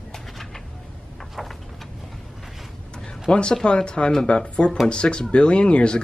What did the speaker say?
Once upon a time, about 4.6 billion years ago,